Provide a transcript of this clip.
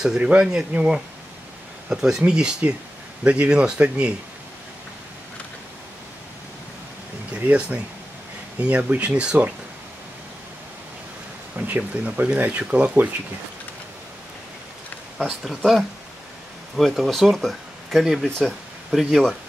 Созревание от него от 80 до 90 дней. Интересный и необычный сорт. Он чем-то и напоминает еще колокольчики. Острота у этого сорта колеблется в пределах